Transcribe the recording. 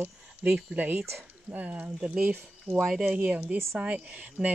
Leaf blade. The leaf wider here on this side.